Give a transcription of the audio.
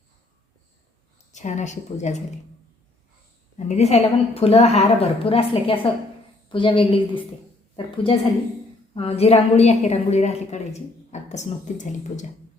छान अशी पूजा झाली आणि दिसायला पण फुलं हार भरपूर असलं की असं पूजा वेगळीच दिसते. तर पूजा झाली. जी रांगोळी आहे, रांगोळी राहिली काढायची, आत्ताच नुकतीच झाली पूजा.